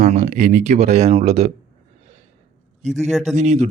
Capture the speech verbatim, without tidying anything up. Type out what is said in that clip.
ആണ് എനിക്ക് പറയാനുള്ളത്. ഇത് കേട്ടതിനെ.